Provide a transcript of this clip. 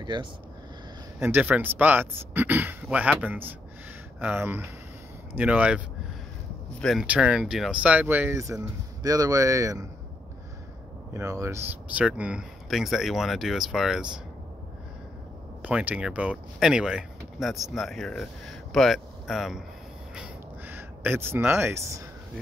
I guess, in different spots, what happens. You know, I've been turned, you know, sideways and the other way, and, you know, there's certain things that you want to do as far as pointing your boat. Anyway, that's not here, but it's nice.